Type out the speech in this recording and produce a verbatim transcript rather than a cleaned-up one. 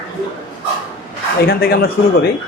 এখান থেকে আমরা শুরু করি।